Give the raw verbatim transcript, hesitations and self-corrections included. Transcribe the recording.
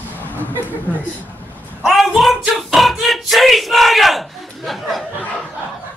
Nice. I want to fuck the cheeseburger!